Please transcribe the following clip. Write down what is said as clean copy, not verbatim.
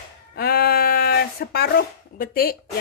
Separuh betik.